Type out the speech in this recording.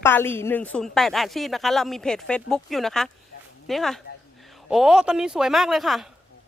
ปาหลี108 อาชีพนะคะ เรามีเพจ Facebook อยู่นะคะ นี่ค่ะ โอ้ต้นนี้สวยมากเลยค่ะ